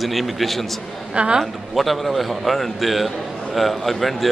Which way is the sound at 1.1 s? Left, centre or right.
Right.